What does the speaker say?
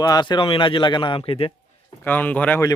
আর সেরকম এনার্জি লাগে না আম খেতে, কারণ ঘরে হইলে।